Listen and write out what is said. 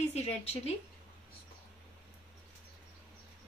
Is the red chili.